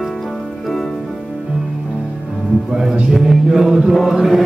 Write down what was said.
不管天有多黑。